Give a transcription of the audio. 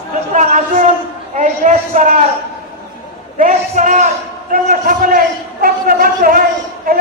সুতরাং আসুন, এই দেশ গড়ার জন্য সকলেই ঐক্যবদ্ধ হয়ে।